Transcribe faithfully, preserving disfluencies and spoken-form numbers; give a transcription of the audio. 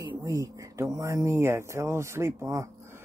Week. Don't mind me, I fell asleep on.